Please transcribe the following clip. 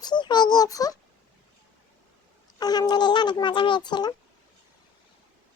হয়ে গিয়েছে। আলহামদুলিল্লাহ, অনেক মজা হয়েছিল।